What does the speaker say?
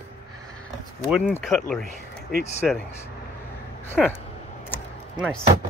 Wooden cutlery, 8 settings. Huh. Nice.